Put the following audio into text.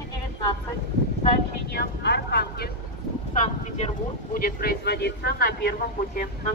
19 сообщением Архангельск, Санкт-Петербург будет производиться на первом пути.